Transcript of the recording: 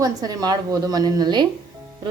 ಒಂದ್ಸರಿ ಮಾಡ್ಬೋದು ಮನೆಯಲ್ಲಿ.